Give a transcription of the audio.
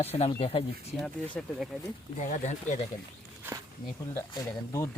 আসেন, আমি দেখাই দিচ্ছি। আপনি একটা দেখাই দিন। দেখা দেন, এ দেখেন নিপুলটা, এ দেখেন দুধ।